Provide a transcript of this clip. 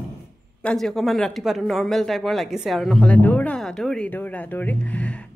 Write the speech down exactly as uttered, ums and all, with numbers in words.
আজি অকণমান ৰাতিপুৱাটো নৰ্মেল টাইপৰ লাগিছে আৰু, নহ'লে দৌৰা দৌৰি দৌৰা দৌৰি।